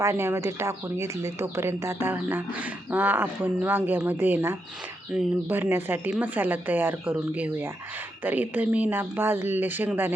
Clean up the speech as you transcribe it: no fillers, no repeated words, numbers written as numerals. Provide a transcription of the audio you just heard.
पाण्यामध्ये टाकून घेतले. तोपर्यंत आता ना आपण वांग्यामध्ये ना भरण्यासाठी मसाला तयार करून घेऊया. तर इथं मी ना भाजलेले शेंगदाणे.